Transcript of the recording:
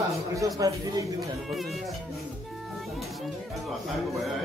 Christmas party फेरि एक दिन खानुपर्छ। आज हतारको भयो है।